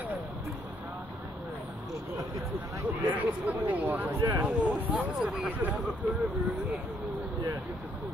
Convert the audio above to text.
Yeah.